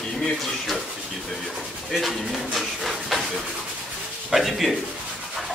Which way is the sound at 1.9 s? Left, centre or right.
Centre.